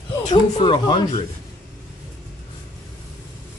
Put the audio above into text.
2 for 100.